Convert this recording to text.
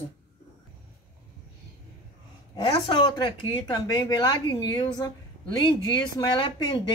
Essa outra aqui também veio lá de Nilza, lindíssima, ela é pendente.